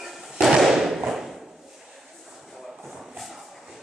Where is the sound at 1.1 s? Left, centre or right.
Centre.